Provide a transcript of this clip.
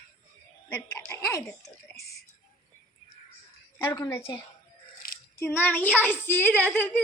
എടുക്കട്ടെ, ഞാൻ ഇതെടുത്തു ഗൈസ്. എവിടെ വെച്ചേ? തിന്നാണെങ്കിൽ അശീ. അതൊക്കെ.